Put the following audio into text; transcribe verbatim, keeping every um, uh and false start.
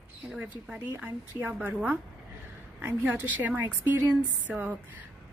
Hello everybody, I'm Priya Barua. I'm here to share my experience uh,